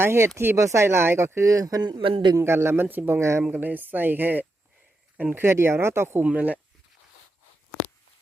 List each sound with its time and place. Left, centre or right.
0.0 s speech: right
1.9 s a man's voice: right
2.3 s speech: right
2.8 s speech: centre
3.1 s speech: right
3.5 s speech: right
5.4 s speech: right
6.2 s speech: centre